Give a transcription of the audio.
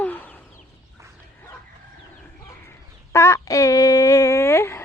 ตาเอ